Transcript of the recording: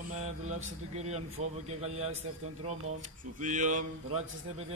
Δουλεύσατε τον Κύριον φόβο και αγαλιάστε αυτόν τρόμο. Σοφία. Δράξεστε παιδί.